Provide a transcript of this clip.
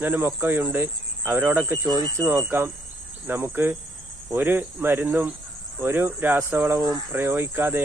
കൃഷ്ണനുമൊക്കെയുണ്ട്. അവരോടൊക്കെ ചോദിച്ചു നോക്കാം. നമുക്ക് ഒരു മരുന്നും ഒരു രാസവളവും പ്രയോഗിക്കാതെ.